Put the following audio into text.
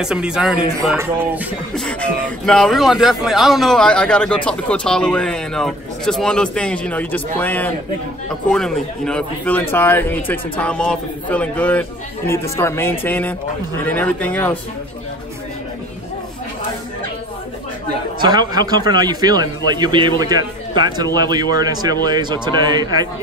Some of these earnings, but no, we're going to definitely, I don't know, I got to go talk to Coach Holloway, and it's just one of those things, you know, you just plan accordingly. You know, if you're feeling tired, you need to take some time off. If you're feeling good, you need to start maintaining, and then everything else. So how confident are you feeling? Like you'll be able to get back to the level you were in NCAA's or today?